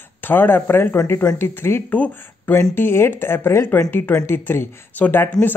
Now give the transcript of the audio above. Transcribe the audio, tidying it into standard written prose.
3rd April 2023 to 28th April 2023. So that means